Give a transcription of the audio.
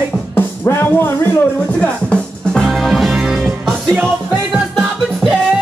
Round one, reloaded. What you got? I see your face, I stop and stare.